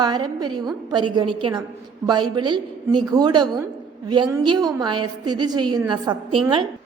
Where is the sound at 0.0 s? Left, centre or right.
Centre.